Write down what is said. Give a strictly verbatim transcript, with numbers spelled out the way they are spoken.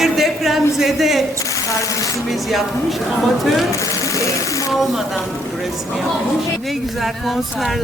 Bir depremzede kardeşimiz yapmış, amatör, eğitim almadan bu resmi yapmış. Ne güzel konser.